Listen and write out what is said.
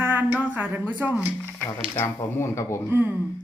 านเนาะค่ะท่านผู้ชม ว่ากันตามข้อมูลครับผม อืม